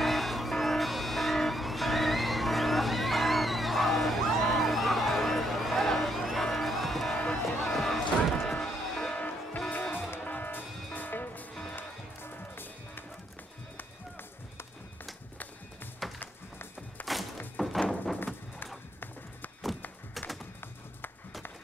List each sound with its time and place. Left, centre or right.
0.0 s vehicle: centre
7.7 s music: centre
9.7 s music: left
16.0 s music: centre